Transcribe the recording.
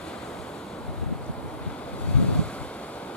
(no speech)